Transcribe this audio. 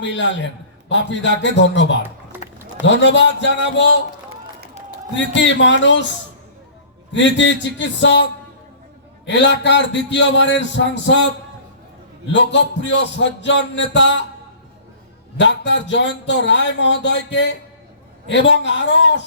মিলালেন। বাপিদাকে ধন্যবাদ। ধন্যবাদ জানাবো কৃতি মানুষ, কৃতি চিকিৎসক, এলাকার দ্বিতীয়বারের সাংসদ, লোকপ্রিয় সজ্জন নেতা ডাক্তার জয়ন্ত রায় মহোদয়কে এবং আরো।